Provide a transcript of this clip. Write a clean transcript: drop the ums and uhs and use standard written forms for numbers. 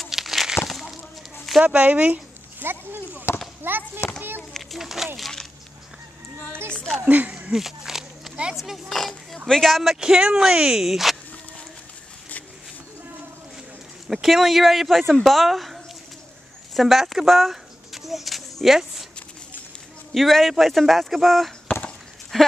What's up, baby? Let me feel you play. Krista. Let me feel you play. We got McKinley. McKinley, you ready to play some ball? Some basketball? Yes. Yes? You ready to play some basketball?